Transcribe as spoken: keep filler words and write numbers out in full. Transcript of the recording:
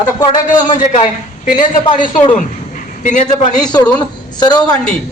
आता कोरडा दिवस म्हणजे काय? पिण्याचं पाणी सोडून पिण्याचं पाणी सोडून सर्व भांडी.